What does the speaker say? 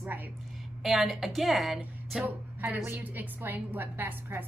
Right. And again, so Heidi, will you explain what best press